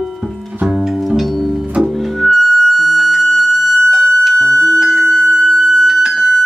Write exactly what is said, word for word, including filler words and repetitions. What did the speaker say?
(no speech)